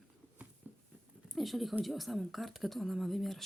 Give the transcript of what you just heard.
Jeżeli chodzi o samą kartkę, to ona ma wymiar